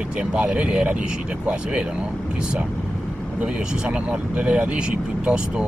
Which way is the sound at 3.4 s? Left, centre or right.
Centre.